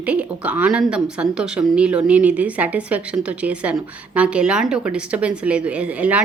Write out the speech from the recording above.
ఒక ఆనందం, సంతోషం నీలో. నేను ఇది సాటిస్ఫాక్షన్తో చేశాను, నాకు ఎలాంటి ఒక డిస్టర్బెన్స్ లేదు, ఎలాంటి.